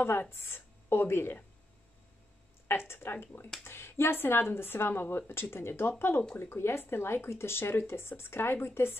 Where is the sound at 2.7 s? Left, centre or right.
Left.